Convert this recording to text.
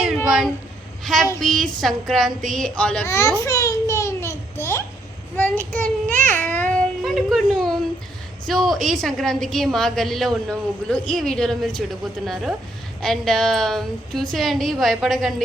Everyone, happy Sankranti all of you. అనుకున్నాం. So ఈ సంక్రాంతికి మా గల్లీలో ఉన్న ముగ్గులు ఈ వీడియోలో మీరు చూడబోతున్నారు. అండ్ చూసేయండి, భయపడకండి.